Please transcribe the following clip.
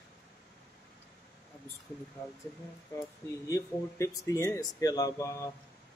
अब इसको निकालते हैं। काफ़ी ये 4 टिप्स दिए हैं। इसके अलावा।